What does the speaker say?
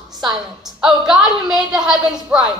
Silent. O God who made the heavens bright.